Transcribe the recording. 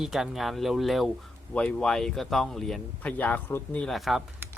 การงานเร็วๆ ไวๆ ก็ต้องเหรียญพญาครุฑนี่แหละครับ